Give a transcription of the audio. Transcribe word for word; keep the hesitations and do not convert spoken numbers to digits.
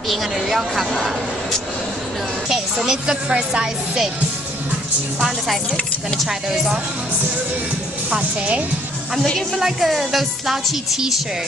Being on a real cover. Okay, so let's look for a size six. Found a size six. Gonna try those on. Hot, eh? I'm looking for like a those slouchy t-shirts.